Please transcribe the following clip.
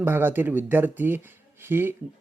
भागातील विद्यार्थी ही.